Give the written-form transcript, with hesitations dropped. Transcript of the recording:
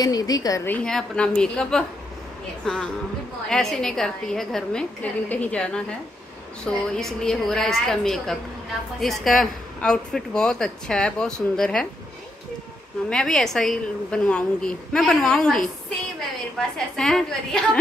निधि कर रही है अपना मेकअप। हाँ, ऐसे नहीं करती है घर में, लेकिन कहीं जाना है सो इसलिए हो रहा है इसका मेकअप। इसका आउटफिट बहुत अच्छा है, बहुत सुंदर है। हाँ, मैं भी ऐसा ही बनवाऊंगी, मैं बनवाऊंगी। सेम है मेरे पास ऐसा।